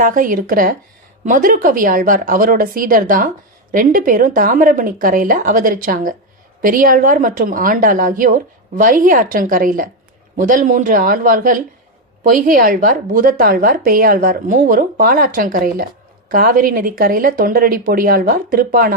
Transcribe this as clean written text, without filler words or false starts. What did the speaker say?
இருக்கிற மதுரகவி ஆழ்வார் அவரோட சீடர் தான். ரெண்டு பேரும் தாமிரபரணி கரையில அவதரிச்சாங்க. பெரியாழ்வார் மற்றும் ஆண்டாள் ஆகியோர் வைகை ஆற்றங்கரையில. முதல் 3 ஆழ்வார்கள் பொய்கை ஆழ்வார், பூதத்தாழ்வார், பேயாழ்வார் மூவரும் பாலாற்றங்கரையில. காவிரி நதிக்கரையில தொண்டரடி பொடியாழ்வார், திருப்பாண.